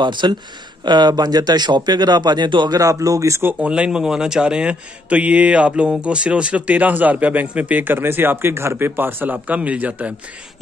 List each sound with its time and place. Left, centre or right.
0.0 s speech: right
2.8 s speech: right
3.5 s speech: centre